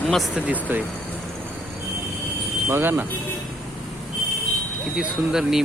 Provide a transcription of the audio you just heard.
मस्त दिसतोय. बघा ना, किती सुंदर नीम.